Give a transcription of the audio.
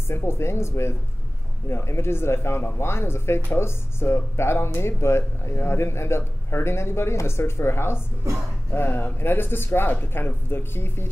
Simple things with images that I found online. It was a fake post, so bad on me, but I didn't end up hurting anybody in the search for a house. And I just described kind of the key features.